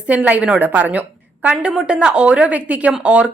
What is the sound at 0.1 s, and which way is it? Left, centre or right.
A woman's voice, right.